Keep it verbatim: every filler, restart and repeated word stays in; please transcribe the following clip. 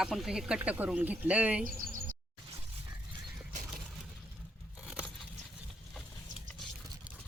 आपण हे कट्ट करून घेतलंय.